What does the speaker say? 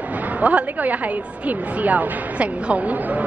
哇！呢個又係甜豉油成桶。